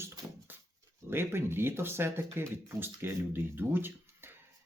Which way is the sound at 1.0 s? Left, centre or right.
Right.